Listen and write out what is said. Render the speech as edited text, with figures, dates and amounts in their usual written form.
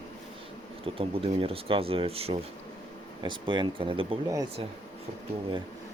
Хто там буде мені розказувати, що СПН не додається фруктове.